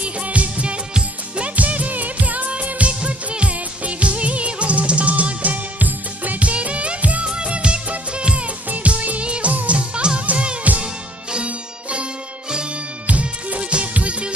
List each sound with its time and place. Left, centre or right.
0.0 s music: right
0.9 s music of bollywood: right
7.2 s music: right
8.6 s music of bollywood: right
9.5 s music: right
9.8 s music: right
10.6 s music: right